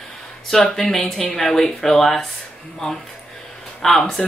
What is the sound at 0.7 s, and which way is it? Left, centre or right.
Speech, centre.